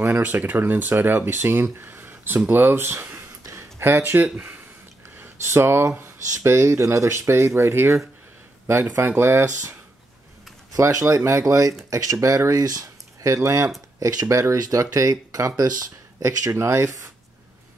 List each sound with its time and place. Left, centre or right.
0.0 s speech: right
3.8 s speech: right
10.7 s speech: right